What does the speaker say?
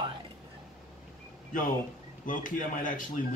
Yo, low key, I might actually